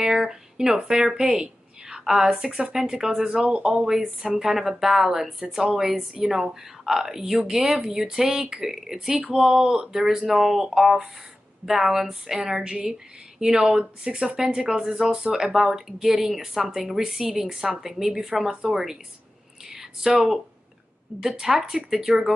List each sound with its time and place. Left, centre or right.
0.0 s a woman's voice: centre
3.4 s speech: right
3.7 s speech: centre
19.6 s a sound: centre
21.2 s speech: centre